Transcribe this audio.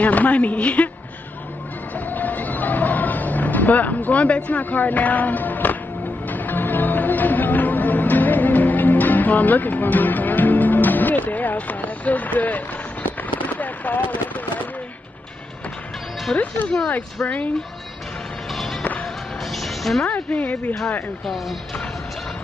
Money. But I'm going back to my car now. Well, I'm looking for my car. Good day outside. It feels good. It's that fall weather right here. Well, this feels more like spring. In my opinion, it'd be hot in fall.